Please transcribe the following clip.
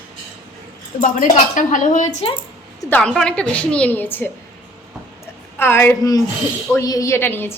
তো বাবানের কাপটা ভালো হয়েছে, তো দামটা অনেকটা বেশি নিয়ে নিয়েছে। আর ওই ইয়েটা নিয়েছি।